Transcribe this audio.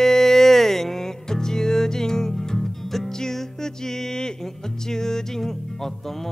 宇宙人、宇宙人、宇宙人、お友。